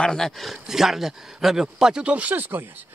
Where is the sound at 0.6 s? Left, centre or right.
Centre.